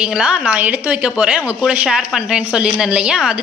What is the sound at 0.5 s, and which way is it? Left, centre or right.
Speech, right.